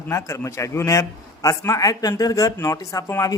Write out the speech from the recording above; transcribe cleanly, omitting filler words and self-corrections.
કર્મચારીઓને અસ્મા એક્ટ અંતર્ગત નોટિસ આપવામાં આવી.